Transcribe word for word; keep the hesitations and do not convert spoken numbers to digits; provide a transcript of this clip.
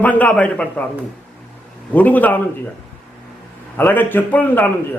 సులభంగా బయటపడతారు. గొడుగు దానం చేయాలి. అలాగే చెప్పులను దానం చేయాలి.